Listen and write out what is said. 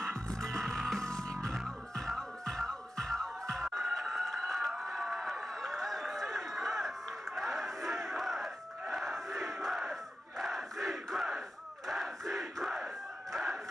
Steady as she goes, goes, goes, goes.